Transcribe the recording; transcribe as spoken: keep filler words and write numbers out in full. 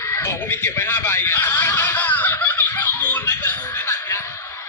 บอกว่ามีเก็บไว้ห้าใบไง ประมูลไหมประมูลไหมบัตรเนี้ย